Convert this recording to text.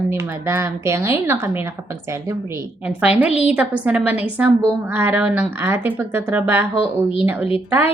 Ni Madam. Kaya ngayon lang kami nakapag-celebrate. And finally, tapos na naman ang isang buong araw ng ating pagtatrabaho. Uwi na ulit tayo.